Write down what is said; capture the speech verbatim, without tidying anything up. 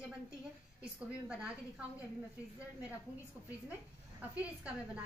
बनती है। इसको भी मैं बना के दिखाऊंगी। अभी मैं फ्रीजर में रखूंगी इसको फ्रिज में, और फिर इसका मैं बना।